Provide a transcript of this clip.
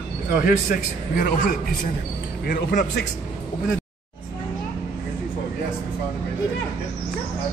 Oh, here's 6. We gotta open it, Cassandra. We gotta open up 6. Open the. Yes, we found it right there.